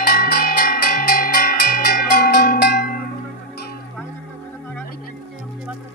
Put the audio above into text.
(no speech)